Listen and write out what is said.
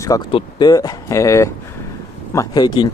資格取って、まあ、平均。